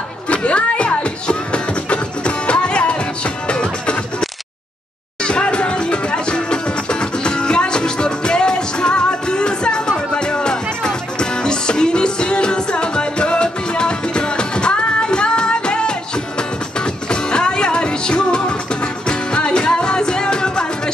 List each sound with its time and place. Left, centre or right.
0.3 s music: left
5.2 s music: left